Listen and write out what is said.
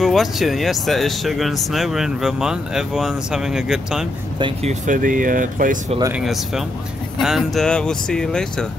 For watching. Yes, that is Sugar and Snow. We're in Vermont. Everyone's having a good time. Thank you for the place for letting us film. And we'll see you later.